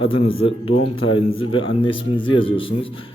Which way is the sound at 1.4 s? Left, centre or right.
Left.